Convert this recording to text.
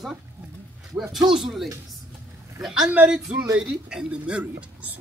We have two Zulu ladies, the unmarried Zulu lady and the married Zulu.